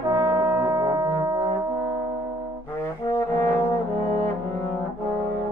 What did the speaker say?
(no speech)